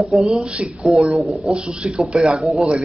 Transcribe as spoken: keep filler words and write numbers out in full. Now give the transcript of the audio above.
Con un psicólogo o su psicopedagogo de la